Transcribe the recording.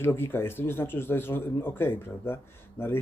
Logika jest. To nie znaczy, że to jest okej, prawda? No ale